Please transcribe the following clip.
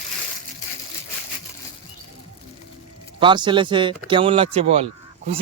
Parcel এসে কেমন লাগছে বল? খুশি?